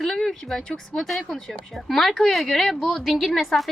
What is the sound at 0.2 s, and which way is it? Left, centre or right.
A woman's voice, centre.